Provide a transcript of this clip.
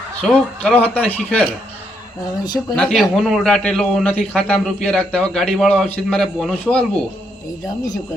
શું કરો હતા શિખર? હવે શું કરો? નથી હોનું દાટેલો, નથી ખાતામાં રૂપિયા રાખતા. હવે ગાડી વાળો આવશે તો મારે બોનું શું હાલવું? એ તો અમે શું?